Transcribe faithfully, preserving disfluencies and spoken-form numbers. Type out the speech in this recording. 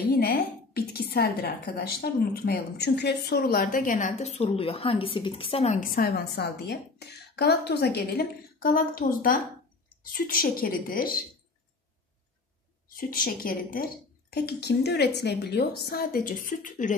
Yine bitkiseldir arkadaşlar, unutmayalım. Çünkü sorularda genelde soruluyor hangisi bitkisel hangisi hayvansal diye. Galaktoza gelelim. Galaktoz da süt şekeridir. Süt şekeridir. Peki kimde üretilebiliyor? Sadece süt